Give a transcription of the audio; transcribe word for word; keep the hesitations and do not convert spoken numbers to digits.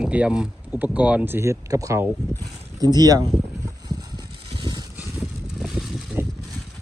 เตรียมอุปกรณ์สิเฮ็ดกับเขาว กินเที่ยง นี่